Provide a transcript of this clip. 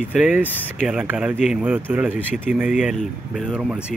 3, que arrancará el 19 de octubre a las 7:30 el Velódromo Alcide.